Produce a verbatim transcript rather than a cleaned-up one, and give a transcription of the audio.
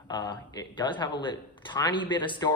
Uh, it does have a little tiny bit of storage.